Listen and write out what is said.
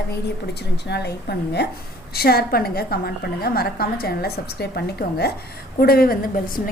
Video பிடிச்சிருந்துச்சுன்னா like பண்ணுங்கள், share பண்ணுங்கள், கமெண்ட் பண்ணுங்கள். மறக்காமல் சேனலை சப்ஸ்கிரைப் பண்ணிக்கோங்க. கூடவே வந்து பெல் சிம்லையும்.